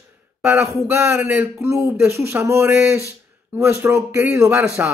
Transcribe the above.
para jugar en el club de sus amores, nuestro querido Barça.